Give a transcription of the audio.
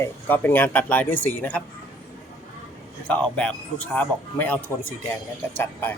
ก็เป็นงานตัดลายด้วยสีนะครับ ก็ออกแบบลูกค้าบอกไม่เอาโทนสีแดงนะก็จัดไป